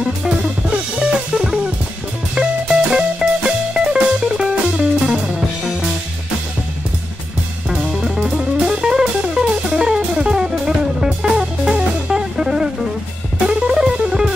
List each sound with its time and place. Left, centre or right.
0.9 s music: centre
7.7 s music: centre